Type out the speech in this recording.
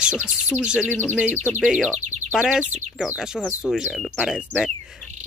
Cachorra suja ali no meio também, ó. Parece que é uma cachorra suja, não parece, né?